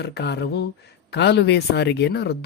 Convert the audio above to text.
ಸರ್ಕಾರವು ಕಾಲುವೆ ಸಾರಿಗೆಯನ್ನು ರದ್ದು.